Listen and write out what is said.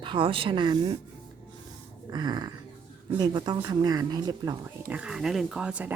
เพราะฉะนั้น นักเรียนก็ต้องทำงานให้เรียบร้อยนะคะ นักเรียนก็จะได้